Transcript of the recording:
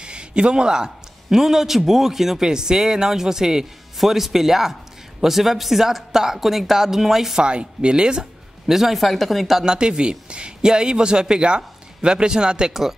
E vamos lá, no notebook, no PC, na onde você for espelhar, você vai precisar estar conectado no Wi-Fi, beleza? Mesmo Wi-Fi que está conectado na TV. E aí você vai pegar, vai pressionar a tecla.